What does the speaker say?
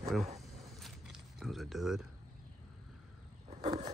Well, that was a dud.